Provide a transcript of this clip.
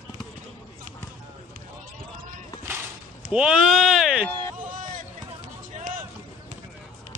喂！